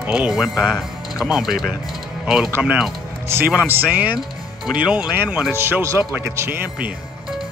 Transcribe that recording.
Oh, it went back. Come on, baby. Oh, it'll come now. See what I'm saying? When you don't land one, it shows up like a champion.